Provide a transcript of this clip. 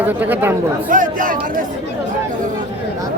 হাজার টাকা দাম বলছে।